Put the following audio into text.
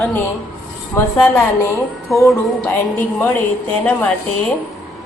અને મસાલાને થોડું બાઇન્ડિંગ મળે તેના માટે.